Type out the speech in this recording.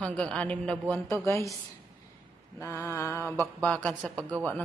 Hanggang 6 na buwan to, guys, na bakbakan sa paggawa ng